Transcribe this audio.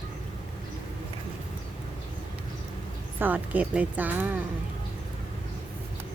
สอดเก็บเลยจ้า